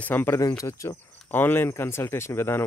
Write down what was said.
సంప్రదించవచ్చు. Online consultation విధానం.